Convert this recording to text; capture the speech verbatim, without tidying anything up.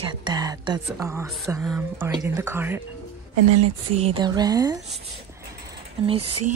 At that. That's awesome. All right, in the cart. And then let's see the rest. Let me see.